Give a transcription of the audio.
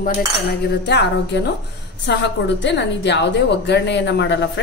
ತುಂಬಾನೇ ಚೆನ್ನಾಗಿರುತ್ತೆ, ಆರೋಗ್ಯನೂ ಸಹ ಕೊಡುತ್ತೆ. ನಾನು ಇದು ಯಾವುದೇ ಒಗ್ಗರಣೆಯನ್ನ ಮಾಡಲ್ಲ ಫ್ರೆಂಡ್ಸ್.